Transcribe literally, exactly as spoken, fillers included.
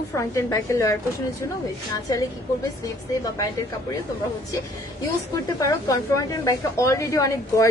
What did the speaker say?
Front end ব্যাকের lower পোর্শনের জন্য। না চাইলে কি করবে, স্লিভসে বা প্যান্টের কাপড়ে তোমরা হচ্ছে ইউজ করতে পারো, কারণ ফ্রন্ট এন্ড ব্যাকটা অলরেডি অনেক।